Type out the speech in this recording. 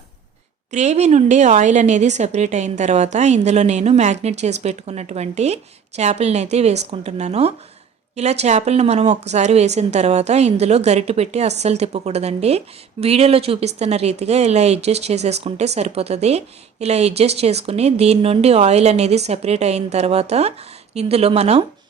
Gravy నుండి oil అనేది separate అయిన తర్వాత ఇందులో నేను మ్యాగ్నేట్ చేసి పెట్టుకున్నటువంటి చేపలను అయితే వేసుకుంటున్నాను. ఇలా చేపలను మనం ఒక్కసారి వేసిన తర్వాత ఇందులో గరిటె పెట్టి అస్సలు తిప్పకూడదండి. వీడియోలో చూపిస్తున్న రీతిగా ఇలా అడ్జస్ట్ చేసేసుకుంటే సరిపోతుంది. ఇలా అడ్జస్ట్ చేసుకుని దీని నుండి ఆయిల్ అనేది సెపరేట్ అయిన తర్వాత ఇందులో మనం